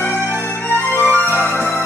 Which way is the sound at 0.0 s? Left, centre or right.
Left.